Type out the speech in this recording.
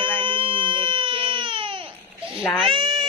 वाली मिर्चें, लाल।